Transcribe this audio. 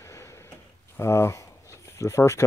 The first